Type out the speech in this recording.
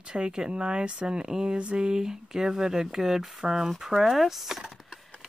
Take it nice and easy, give it a good firm press.